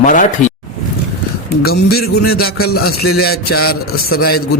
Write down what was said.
मराठी. गंभीर गुन्हे दाखल असलेल्या चार सराईत.